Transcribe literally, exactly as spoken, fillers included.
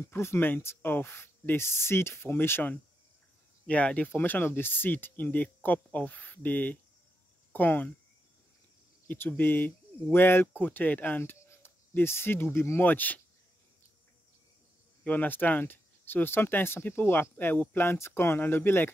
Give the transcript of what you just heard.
Improvement of the seed formation. Yeah, the formation of the seed in the cup of the corn. It will be well coated and the seed will be much. You understand? So sometimes some people will, uh, will plant corn and they'll be like,